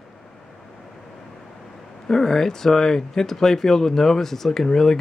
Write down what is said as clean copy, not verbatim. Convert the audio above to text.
Alright, so I hit the playfield with Novus. It's looking really